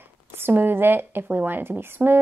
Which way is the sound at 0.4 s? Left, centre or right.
Right.